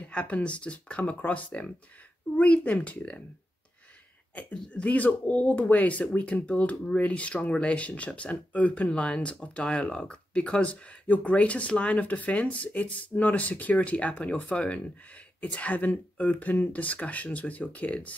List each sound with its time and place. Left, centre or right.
0.1 s speech: left
4.7 s speech: left